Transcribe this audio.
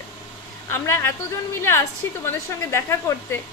আমরা এতজন মিলে আসছি তোমাদের সঙ্গে দেখা করতে।